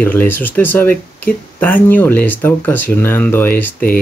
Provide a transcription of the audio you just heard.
¿Usted sabe qué daño le está ocasionando a este